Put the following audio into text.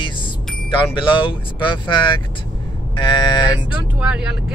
Down below is perfect. And guys, don't worry, I'll